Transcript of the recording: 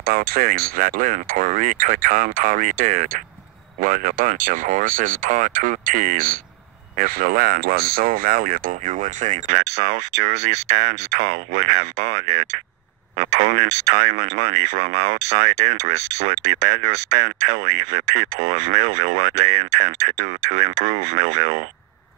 About things that Lynn Porreca Campari did. What a bunch of horses patooties. If the land was so valuable, you would think that South Jersey Stands Tall would have bought it. Opponents' time and money from outside interests would be better spent telling the people of Millville what they intend to do to improve Millville.